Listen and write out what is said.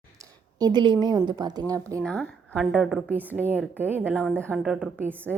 இதுலேயுமே வந்து பார்த்திங்க அப்படின்னா 100 ருபீஸ்லேயே இருக்குது. இதெல்லாம் வந்து 100 ருபீஸு.